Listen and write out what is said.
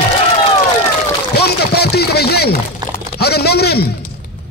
Kum ka party kaba ïeng ha ka nongrim.